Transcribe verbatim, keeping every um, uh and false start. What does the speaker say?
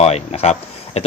นะครับไอ้